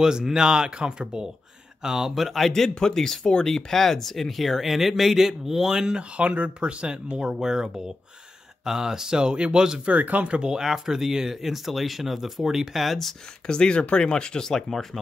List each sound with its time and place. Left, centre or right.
0.0 s speech: centre
5.9 s speech: right
9.8 s speech: right; by 13.1 s centre
13.5 s speech: centre